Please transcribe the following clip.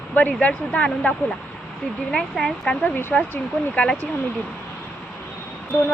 व रिझल्टसुद्धा आणून दाखवला. सिद्धिविनायक सायन्स त्यांचा विश्वास जिंकून निकालाची हमी दिली. 2.